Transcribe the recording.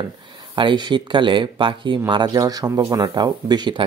আর এই শীতকালে পাখি মারা যাওয়ার সম্ভাবনাটাও বেশি থাকে।